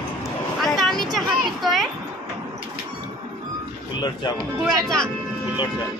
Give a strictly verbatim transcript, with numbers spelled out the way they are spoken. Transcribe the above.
आता आम्ही चहा पितोय. कुल्लड चहा. गुळाचा. कुल्लड चहा.